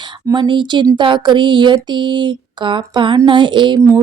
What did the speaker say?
मनी चिंता करीयती का पानये.